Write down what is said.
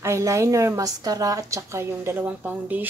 Eyeliner, mascara, at saka yung dalawang foundation.